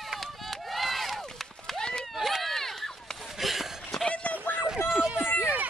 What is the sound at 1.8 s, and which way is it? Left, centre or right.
Run, centre.